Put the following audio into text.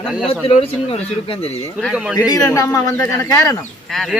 முகத்துல ஒரு சின்ன ஒரு சுருக்கம் தெரியுது. திடீரென்று அம்மா வந்ததுக்கான காரணம்.